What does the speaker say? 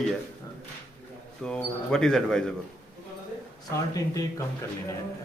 है, तो what is advisable? Salt intake कम कर लेना है।